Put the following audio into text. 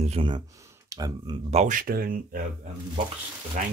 In so eine Baustellen-Box.